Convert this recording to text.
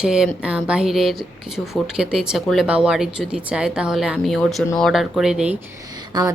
বাহিরের কিছু ফুড খেতে ইচ্ছা করলে বা ওয়ারিদ যদি চায় তাহলে আমি ওর জন্য অর্ডার করে দেই। আমাদের।